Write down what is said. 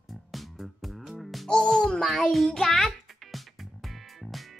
Oh my God.